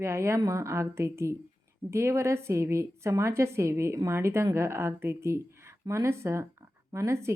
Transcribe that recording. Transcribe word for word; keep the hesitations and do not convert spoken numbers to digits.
ವ್ಯಾಯಾಮ ಆಗ್ತೈತಿ. ದೇವರ ಸೇವೆ, ಸಮಾಜ ಸೇವೆ ಮಾಡಿದಂಗೆ ಆಗ್ತೈತಿ. ಮನಸ್ಸು ಮನಸ್ಸಿಗೆ.